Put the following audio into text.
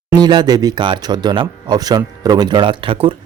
নীলা দেবী কার ছদ্মনাম? অপশন রবীন্দ্রনাথ ঠাকুর,